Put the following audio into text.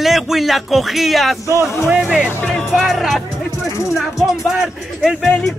Lewin la cogías. 2-9, 3 barras, esto es una bomba. El Beli.